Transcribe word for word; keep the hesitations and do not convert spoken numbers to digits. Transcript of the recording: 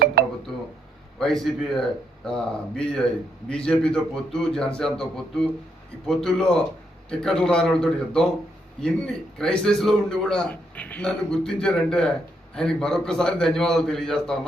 ప్రభుత్వం, YCP be బీజేపీతో పొత్తు, జనసేనతో పొత్తు, ఈ పొత్తుల్లో టిక్కెట్లు రాని వాళ్ళతో యుద్ధం, ఇన్ని క్రైసిస్లో ఉండి కూడా నన్ను గుర్తించారంటే ఆయనకి మరొకసారి ధన్యవాదాలు తెలియజేస్తా ఉన్నా.